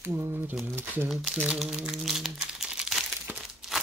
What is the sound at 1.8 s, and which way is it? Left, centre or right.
Crumpling, centre.